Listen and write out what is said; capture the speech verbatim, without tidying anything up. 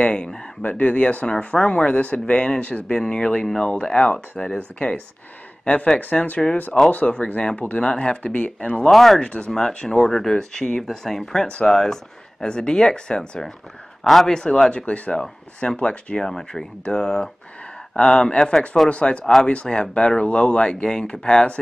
Gain, but due to the S N R firmware, this advantage has been nearly nulled out. That is the case. F X sensors also, for example, do not have to be enlarged as much in order to achieve the same print size as a D X sensor. Obviously, logically so. Simplex geometry, duh. Um, F X photosites obviously have better low light gain capacity.